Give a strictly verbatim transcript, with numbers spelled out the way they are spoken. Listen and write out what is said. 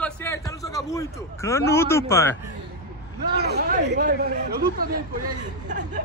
Acerta, ela joga muito. Canudo, pai. Não, vai, vai, vai. Eu não também, pô, e aí?